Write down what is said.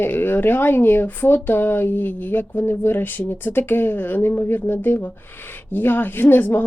Реальні фото, і як вони вирощені. Це таке неймовірне диво. Я не змогла.